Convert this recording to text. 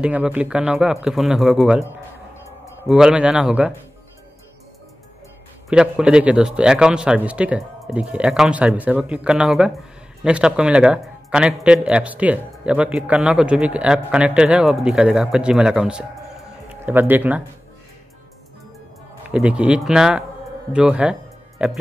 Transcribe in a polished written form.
यहाँ पर क्लिक करना होगा। आपके फ़ोन में होगा गूगल, गूगल में जाना होगा। फिर आपको देखिए दोस्तों अकाउंट सर्विस, ठीक है, देखिए अकाउंट सर्विस यहाँ पर क्लिक करना होगा। नेक्स्ट आपको मिलेगा कनेक्टेड ऐप्स, ठीक है, यहाँ पर क्लिक करना होगा। जो भी ऐप कनेक्टेड है वो दिखा देगा आपका जीमेल अकाउंट से। एक बार देखना, ये देखिए इतना जो है।